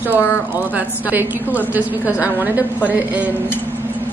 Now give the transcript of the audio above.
Store, all of that stuff. Fake eucalyptus because I wanted to put it in.